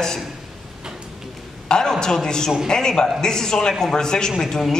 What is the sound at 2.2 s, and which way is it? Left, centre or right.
A woman's voice, centre.